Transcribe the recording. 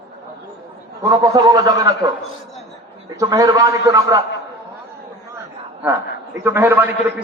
কোনো কথা বলা যাবে না তো, একটু মেহরবানি করে আমরা, হ্যাঁ, একটু মেহরবানি করে।